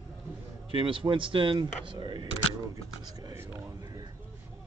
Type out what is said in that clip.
Jameis Winston. Sorry, here, we'll get this guy going here.